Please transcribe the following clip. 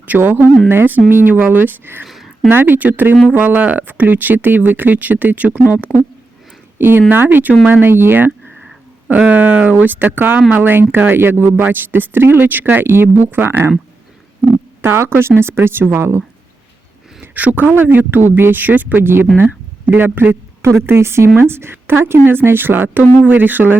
Нічого не змінювалось. Навіть утримувала включити і виключити цю кнопку. І навіть у мене є ось така маленька, як ви бачите, стрілочка і буква М. Також не спрацювало. Шукала в Ютубі щось подібне для плити Siemens, так і не знайшла, тому вирішила,